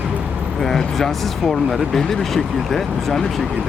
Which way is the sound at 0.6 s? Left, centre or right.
Centre.